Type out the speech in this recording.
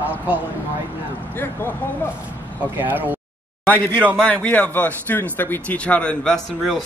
I'll call him right now. Yeah, go call him up. Okay, I don't. Mike, if you don't mind, we have students that we teach how to invest in real